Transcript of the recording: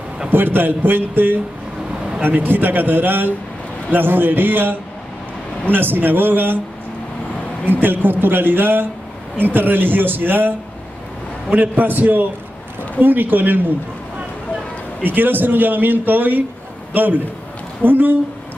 La Puerta del Puente, la Mezquita Catedral, la judería, una sinagoga, interculturalidad, interreligiosidad, un espacio único en el mundo. Y quiero hacer un llamamiento hoy doble. Uno,